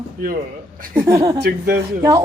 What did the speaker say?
Yo. Çok güzel bir şey. Ya.